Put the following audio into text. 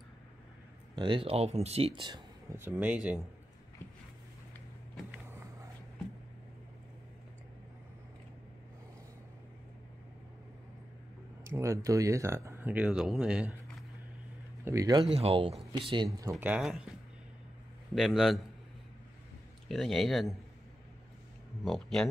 Now this is all from seeds. It's amazing. Nó lên tươi dễ sợ. Cái đu đủ này nó bị rớt cái hồ piscine, hồ cá, đem lên cái nó nhảy lên một nhánh.